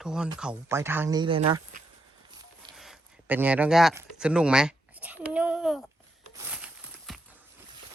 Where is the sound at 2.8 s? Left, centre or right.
Centre.